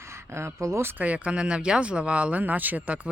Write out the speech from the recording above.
Полоска, яка не нав'язлива, але наче так.